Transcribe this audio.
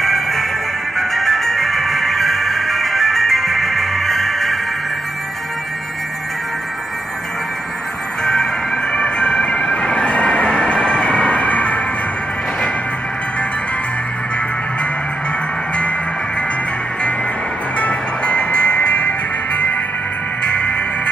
(no speech)